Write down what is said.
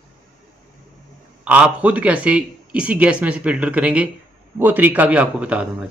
आप खुद कैसे इसी गैस में से फ़िल्टर करेंगे वो तरीका भी आपको बता दूंगा।